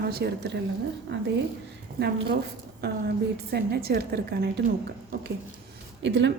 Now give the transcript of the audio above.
ചേർത്തിട്ടുള്ളത് അതേ number of beads തന്നെ ചേർത്തെടുക്കാനായിട്ട് നോക്കുക. ഓക്കെ, ഇതിലും.